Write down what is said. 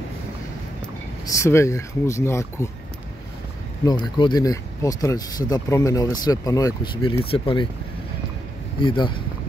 Sve je u znaku nove godine. Postarali su se da promene ove sve panoe koji su bili icepani i da